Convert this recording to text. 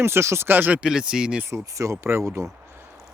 Що скаже апеляційний суд з цього приводу.